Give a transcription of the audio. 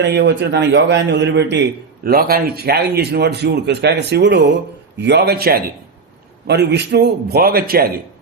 వచ్చిన తన యోగాన్ని వదిలిపెట్టి లోకానికి త్యాగం చేసిన వాడు శివుడు. కనుక శివుడు యోగత్యాగి, మరి విష్ణువు భోగత్యాగి.